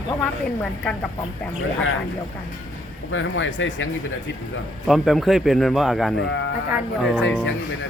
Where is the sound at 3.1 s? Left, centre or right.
Left.